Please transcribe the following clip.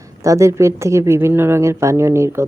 তাদের পেট থেকে বিভিন্ন রঙের পানীয় নির্গত।